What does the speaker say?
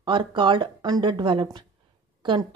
Are called underdeveloped.